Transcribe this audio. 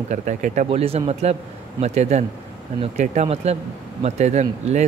करता है। कैटाबॉलिज्म मतलब मतेदन, कैटा मतलब मतेदन, ले।